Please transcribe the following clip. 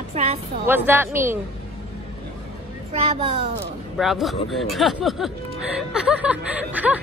Abrazo. What's that mean? Bravo. Bravo. Bravo.